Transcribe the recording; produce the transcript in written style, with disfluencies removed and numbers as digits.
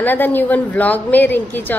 Another new one vlog में रिंकी।